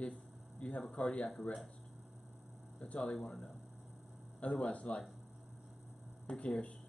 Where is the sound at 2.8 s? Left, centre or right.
Left.